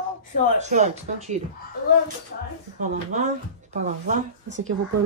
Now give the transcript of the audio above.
Short. Shorts, então tira. Pra lavar, pra lavar. Esse aqui eu vou pôr.